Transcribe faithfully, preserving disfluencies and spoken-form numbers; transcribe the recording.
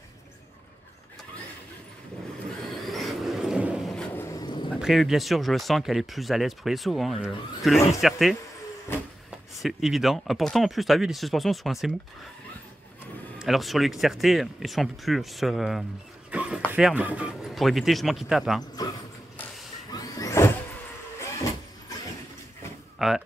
Après, bien sûr, je sens qu'elle est plus à l'aise pour les sauts, hein, euh, que le X R T. C'est évident. Pourtant, en plus, tu as vu, les suspensions sont assez mous. Alors sur le X R T, ils sont un peu plus euh, fermes pour éviter justement qu'ils tapent. Hein. Ouais.